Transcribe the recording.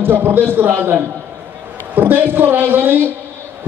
प्रदेशको राजधानी।